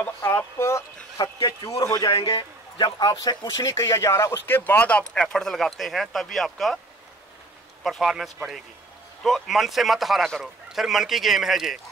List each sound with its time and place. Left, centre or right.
0.2 s speech: left
1.1 s a man's voice: left
3.2 s a man's voice: left
4.5 s speech: left; by 6.8 s centre
7.8 s speech: centre